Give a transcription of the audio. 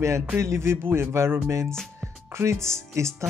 And create livable environments, create a